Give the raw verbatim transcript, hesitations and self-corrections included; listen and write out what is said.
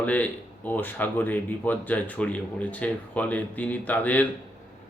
ও সাগরে বিপর্যয় ছড়িয়ে পড়েছে। ফলে তিনি তাদের।